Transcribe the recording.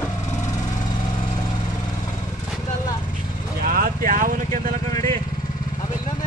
ಯಾವನಕ್ಕೆ ಅಂದಲ್ಲ ನಡಿ.